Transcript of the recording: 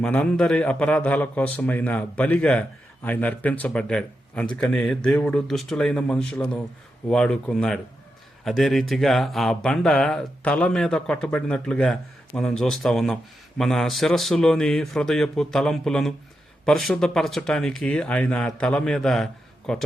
మనందరి అపరాధాల కోసమైన బలిగా ఆయన అర్పించబడ్డాడు. అందుకనే దేవుడు దుష్టులైన మనుషులను వాడుకున్నాడు. అదే రీతిగా ఆ బండ తల మీద కొట్టబడినట్లుగా మనం చూస్తూ ఉన్నాం. మన శిరస్సులోని హృదయపు తలంపులను పరిశుద్ధపరచటానికి ఆయన తల మీద కొట్ట.